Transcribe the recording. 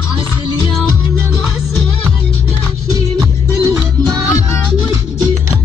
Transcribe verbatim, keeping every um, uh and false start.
عسل يا عالم عسل ما في مثلها. ودي.